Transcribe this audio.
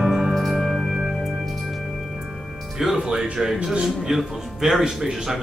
Beautiful, AJ. Just beautiful. It's very spacious. I'm